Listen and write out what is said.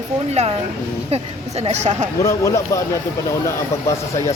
Phone lang. Basta na siya. Mura wala ba niya panahon na ang pagbasa sa iya?